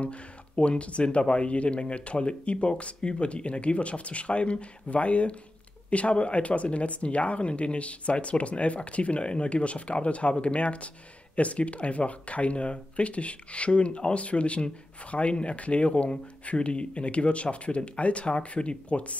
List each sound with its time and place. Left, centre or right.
0.0 s speech: left